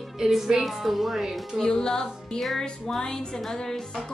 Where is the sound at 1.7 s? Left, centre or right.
Left.